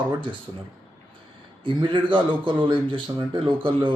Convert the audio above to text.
Forward చేస్తున్నారు. ఇమ్మీడియట్గా local వాళ్ళు ఏం చేస్తున్నారంటే లోకల్.